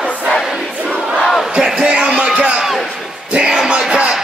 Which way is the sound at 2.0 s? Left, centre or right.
Centre.